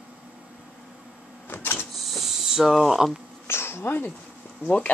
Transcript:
So I'm trying to look.